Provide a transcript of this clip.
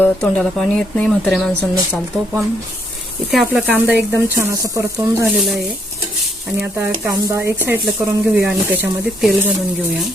तोंडाला पाणी येत नाही, म्हाताऱ्या माणसांना चालतो. पण इथे आपला कांदा एकदम छान असा परतून झालेला आहे आणि आता कांदा एक साईडला करून घेऊया आणि त्याच्यामध्ये तेल घालून घेऊया.